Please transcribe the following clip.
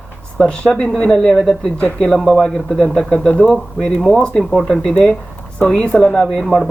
ಸ್ಪರ್ಶ ಬಿಂದುವಿನಲ್ಲಿ ಎಳೆದ ತ್ರಿಜ್ಯಕ್ಕೆ ಲಂಬವಾಗಿರ್ತದೆ ಅಂತಕ್ಕಂಥದ್ದು very most important ಇದೆ. ಸೊ ಈ ಸಲ ನಾವೇನು ಮಾಡ್ಬೋದು?